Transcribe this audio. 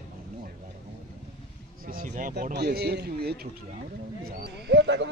ସେ ସିଧା ବଡ଼। ଏ ଛୋଟିଆ।